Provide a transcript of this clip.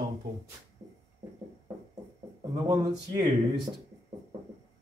And the one that's used